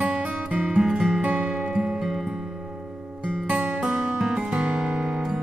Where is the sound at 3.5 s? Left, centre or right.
Centre.